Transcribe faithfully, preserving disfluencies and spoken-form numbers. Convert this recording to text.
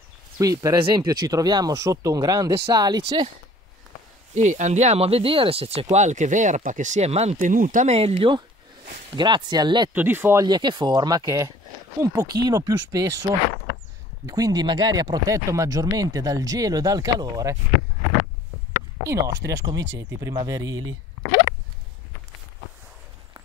Qui per esempio ci troviamo sotto un grande salice e andiamo a vedere se c'è qualche verpa che si è mantenuta meglio grazie al letto di foglie che forma, che è un pochino più spesso, quindi magari ha protetto maggiormente dal gelo e dal calore i nostri ascomiceti primaverili.